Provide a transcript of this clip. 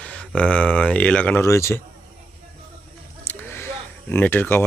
এ লাগানো রয়েছে, নেটের কভার।